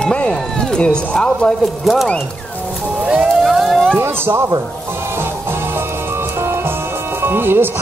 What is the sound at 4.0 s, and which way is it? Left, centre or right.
Speech, right.